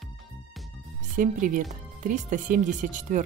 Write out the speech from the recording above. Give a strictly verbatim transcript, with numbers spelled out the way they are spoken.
Всем привет! триста семьдесят четвёртый.